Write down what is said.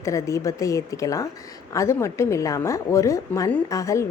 தீபத்தை ஏற்றிக்கலாம். அது மட்டும் இல்லாமல் ஒரு மண் அகல்.